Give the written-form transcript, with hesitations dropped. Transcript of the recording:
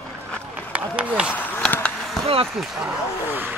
Atla latku.